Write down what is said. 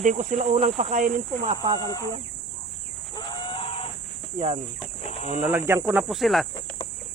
Hindi ko sila unang pakainin po, maapakan ko yan. Yan. O, nalagyan ko na po sila.